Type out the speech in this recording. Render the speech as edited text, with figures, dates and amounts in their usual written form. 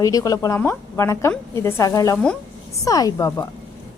வீடியோக்குள்ளே போகலாமா? வணக்கம், இது சகலமும் சாய்பாபா.